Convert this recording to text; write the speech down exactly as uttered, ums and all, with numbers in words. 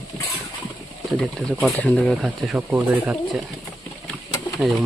তো দেখতেছো কত সুন্দর করে খাচ্ছে, সব কবুতরই খাচ্ছে। এই যে।